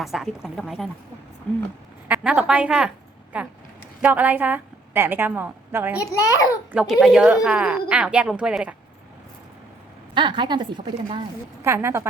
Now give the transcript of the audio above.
สาที่ตกแต่งด้วยดอกไม้กัน อ่ะหน้าต่อไปค่ะค่ะ ดอกอะไรคะแต่ไม่กล้ามองดอกอะไรคะ อีกแล้ว เราเก็บมาเยอะค่ะอ้าวแยกลงถ้วยเลยค่ะ อ่ะคล้ายกันแต่สีเขาไปด้วยกันได้ค่ะหน้าต่อไป